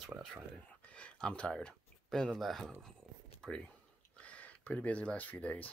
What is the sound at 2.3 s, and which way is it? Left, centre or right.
Speech, centre.